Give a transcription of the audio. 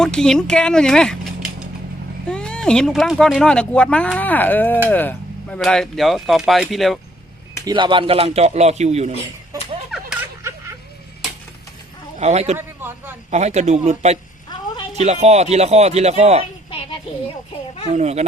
ดหินแกนไว้ใช่ไหม เออหินลูกลังก้อนน้อยๆแต่กวดมา เออ ไม่เป็นไร เดี๋ยวต่อไปพี่เลว พี่ลาวันกำลังเจาะรอคิวอยู่นู่น เอาให้กระดูกหลุดไป ทีละข้อทีละข้อทีละข้อ 8 นาทีโอเคป่ะ นู่นๆก็